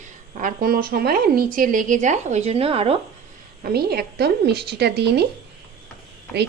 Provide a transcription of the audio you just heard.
আর কোনো সময় নিচে লেগে যায়, ওই জন্য আরও আমি একদম মিষ্টিটা দিইনি। এই।